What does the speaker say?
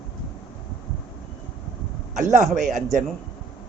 அல்லாஹ்வை அஞ்சணும்.